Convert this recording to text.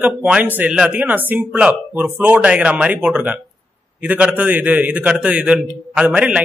Points எல்லாத்தையும் நான் சிம்பிளா ஒரு ஃப்ளோ டயக்ராம் மாதிரி போட்டிருக்கேன். இதுக்கு அடுத்தது இது, இதுக்கு அடுத்தது இது, அது மாதிரி.